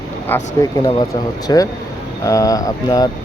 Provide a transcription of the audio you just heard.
আজকে কেনা বেচা হচ্ছে আপনার।